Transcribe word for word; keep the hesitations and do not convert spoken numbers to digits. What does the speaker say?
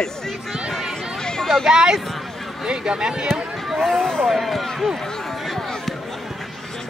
Go, guys. There you go, Matthew.